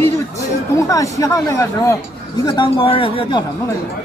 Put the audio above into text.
就东汉、西汉那个时候，一个当官的这叫什么来着？